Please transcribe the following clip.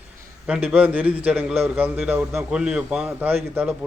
கண்டிப்பாக அந்த இறுதிச் சடங்குல அவர் கலந்துக்கிட்டு அவர் தான் கொல்லி வைப்பான். தாய்க்கு தலை.